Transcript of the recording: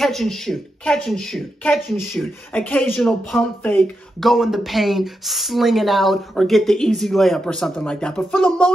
Catch and shoot, catch and shoot, catch and shoot. Occasional pump fake, go in the paint, sling it out, or get the easy layup or something like that. But for the most